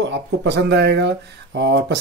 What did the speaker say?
आपको पसंद आएगा और।